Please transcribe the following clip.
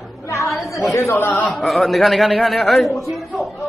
我先走了啊。你看，你看，你看，你看，哎。